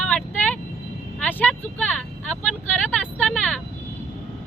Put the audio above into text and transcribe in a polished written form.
वाटतंय अशा चुका आपण करत असताना.